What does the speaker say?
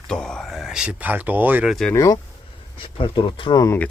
18도 이러잖아요. 18도로 틀어놓는 게.